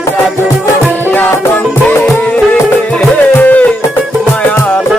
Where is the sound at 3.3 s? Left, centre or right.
Left.